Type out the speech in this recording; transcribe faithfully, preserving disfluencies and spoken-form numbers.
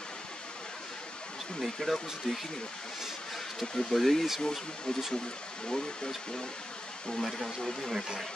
उसको नेकेड आंखों से देख ही नहीं रहा। तो फिर बजेगी इसमें उसमें वो तो सो गया होगा भी प्याज पूरा। वो मेरे ख्याल से वो भी बैठा है।